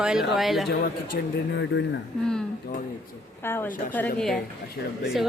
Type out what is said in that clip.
Royal royal. जेव्हा kitchen renovate होईल ना, तेव्हा घ्यायचं. काय बोलतो, खरं की काय? असे डब्बे.